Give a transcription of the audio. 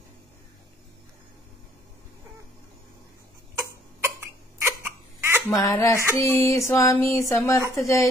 Maharaj Shri Swami Samarth Jai.